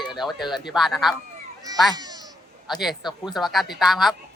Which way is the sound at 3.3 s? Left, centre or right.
Centre.